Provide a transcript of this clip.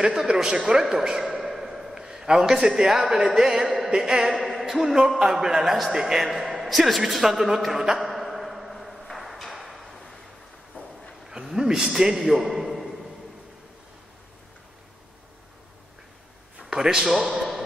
Secreto de los secretos. Aunque se te hable de él, tú no hablarás de él. Si el Espíritu Santo no te lo da. Un misterio. Por eso,